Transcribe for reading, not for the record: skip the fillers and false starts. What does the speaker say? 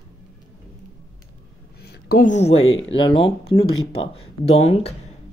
Comme vous voyez, la lampe ne brille pas. Donc,